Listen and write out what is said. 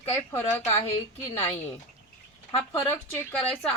काही फरक आहे की नाही, हा फरक चेक करायचा.